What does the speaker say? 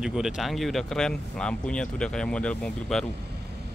Juga udah canggih, udah keren, lampunya tuh udah kayak model mobil baru.